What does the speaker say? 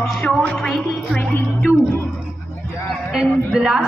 Show 2022 in Bilaspur.